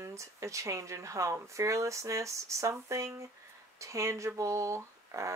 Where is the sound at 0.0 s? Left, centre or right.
Right.